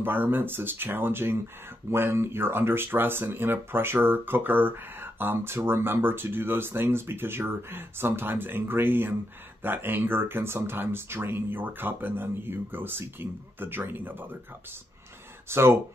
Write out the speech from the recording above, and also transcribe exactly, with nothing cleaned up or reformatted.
Environments is challenging when you're under stress and in a pressure cooker, um, to remember to do those things, because you're sometimes angry, and that anger can sometimes drain your cup, and then you go seeking the draining of other cups. So